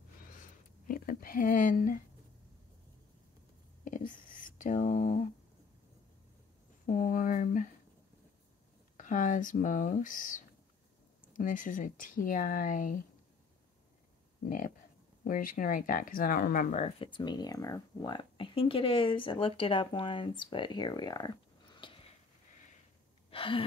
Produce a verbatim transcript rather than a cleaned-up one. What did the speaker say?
The pen is Stilform Cosmos, and this is a T I nib. We're just gonna write that because I don't remember if it's medium or what. I think it is. I looked it up once, but here we are.